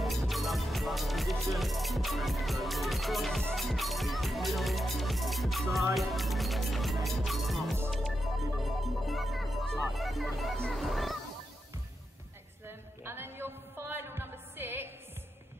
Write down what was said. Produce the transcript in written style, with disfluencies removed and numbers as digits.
Into a bouncing climber position, and you go knee across, knee to the middle, knee to the side, leg across, middle, side. Excellent. Yeah. And then your final number 6.